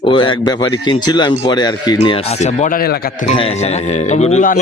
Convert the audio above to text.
ও এক ব্যাপারী কিনছিল, আমি পরে আর কি নিয়ে আসছি। আচ্ছা, বর্ডার এলাকার থেকে নিয়ে আসা না? হ্যাঁ। তবে উলান।